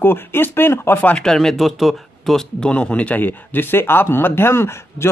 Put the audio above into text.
Spin और faster में दोस्तों दोनों होने चाहिए, जिससे आप मध्यम जो।